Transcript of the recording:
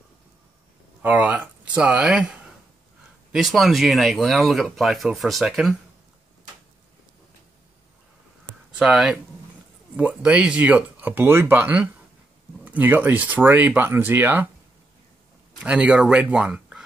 Alright, so this one's unique. We're going to look at the playfield for a second. So these, you got a blue button, you got these three buttons here, and you got a red one.